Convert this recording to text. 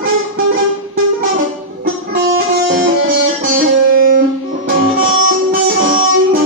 (no speech)